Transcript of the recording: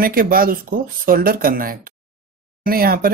के बाद उसको सोल्डर करना है। मैंने यहाँ पर।